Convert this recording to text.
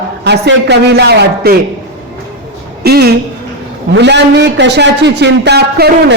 असे कवीला वाटते. ई, मुलांनी कशाची चिंता करू नये?